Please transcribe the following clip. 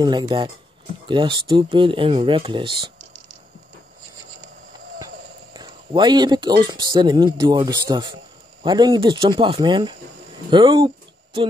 Like that. 'Cause that's stupid and reckless. Why you always sending me to do all this stuff? Why don't you just jump off, man? Help the